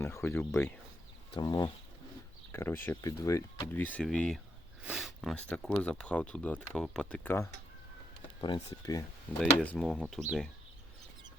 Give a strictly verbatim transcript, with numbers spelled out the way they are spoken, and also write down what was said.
Хоч убий. Тому, коротше, підви... підвісив її ось таку, запхав туди такого патика. В принципі, дає змогу туди.